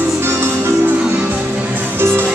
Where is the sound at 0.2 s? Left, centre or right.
Right.